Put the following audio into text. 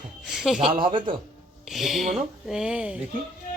ঝাল হবে তো? দেখি মনো, হ্যাঁ। দেখি।